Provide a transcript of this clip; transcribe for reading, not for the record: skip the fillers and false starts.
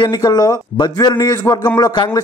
ఎన్నికల్లో బద్వేలు నియోజకవర్గంలో కాంగ్రెస్